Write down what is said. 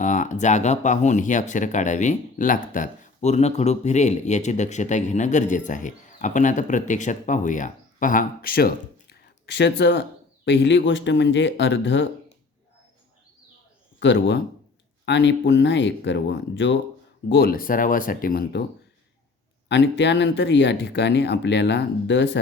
जागा पाहून ही अक्षरं काढावी लागतात. पूर्ण खडू फिरेल याची दक्षता घेणं गरजेचं आहे. आपण आता प्रत्यक्षात पाहूया. पहा, क्ष. क्षचं पहिली गोष्ट म्हणजे अर्ध कर्व आणि पुन्हा एक कर्व, जो गोल सरावासाठी म्हणतो. आणि त्यानंतर या ठिकाणी आपल्याला द.